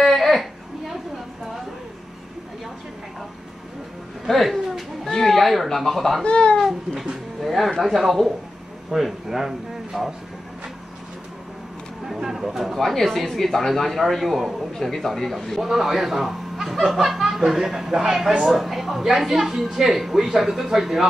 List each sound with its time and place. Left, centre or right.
0.0 s a sound: centre
4.3 s a sound: centre
5.1 s speech: centre
6.2 s speech: left
7.4 s speech: centre
12.1 s speech: centre
15.7 s speech: centre